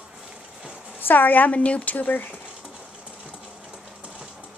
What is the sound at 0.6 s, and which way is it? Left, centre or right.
Horse, right.